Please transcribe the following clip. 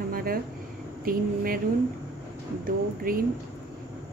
हमारा 3 maroon, 2 green.